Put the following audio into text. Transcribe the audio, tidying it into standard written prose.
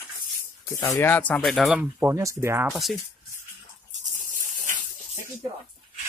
Kita lihat sampai dalam pohonnya segede apa sih?